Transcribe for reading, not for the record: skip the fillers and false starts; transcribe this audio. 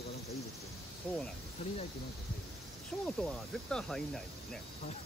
がなんかいいですよね。そうなんです。足りないとなんかこう。ショートは絶対入んないもんね。